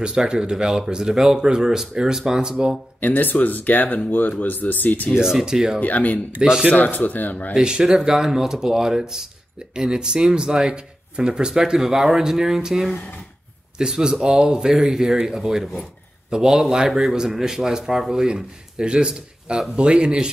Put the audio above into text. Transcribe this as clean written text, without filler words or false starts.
Perspective of developers. The developers were irresponsible. And this was Gavin Wood was the CTO. He's the CTO. I mean, buck stops with him, right? They should have gotten multiple audits. And it seems like from the perspective of our engineering team, this was all very, very avoidable. The wallet library wasn't initialized properly, and there's just blatant issues.